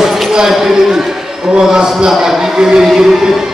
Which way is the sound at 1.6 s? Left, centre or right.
Centre.